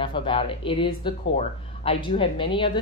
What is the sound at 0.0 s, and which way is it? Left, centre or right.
A woman's voice, centre.